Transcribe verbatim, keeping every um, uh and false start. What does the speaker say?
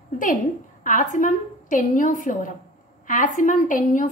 Then Ocimum tenuiflorum. Ocimum tenuiflorum.